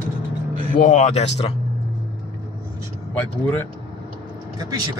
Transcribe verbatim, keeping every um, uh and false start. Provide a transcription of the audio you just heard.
Wow, a destra. Vai pure. Capisci?